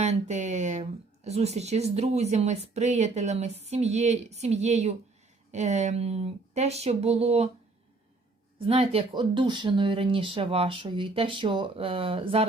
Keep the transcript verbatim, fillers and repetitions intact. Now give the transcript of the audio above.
Моменти зустрічі з друзями, з приятелями, з сім'єю, сім'єю. Ем, те, що було, знаєте, як отдушиною раніше вашою, і те, що е, зараз.